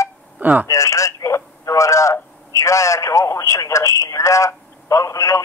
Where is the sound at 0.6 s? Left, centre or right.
Left.